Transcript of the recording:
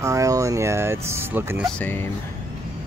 Aisle, and yeah, it's looking the same.